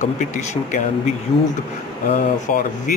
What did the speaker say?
Competition can be used for.